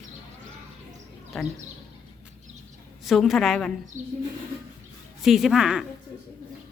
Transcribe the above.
ตอน สูงเท่าไรวัน 45